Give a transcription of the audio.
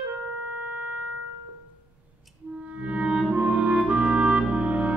(no speech)